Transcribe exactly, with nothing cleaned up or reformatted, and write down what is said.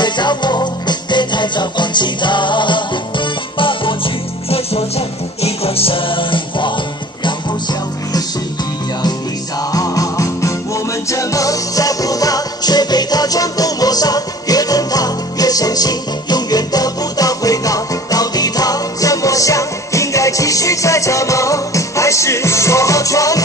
找我，别太早放弃他，把过去穿梭成一段神话，然后像历史一样的沙。我们这么在乎他，却被他全部抹杀。越疼他越伤心，永远得不到回答。到底他怎么想？应该继续猜测吗？还是说穿？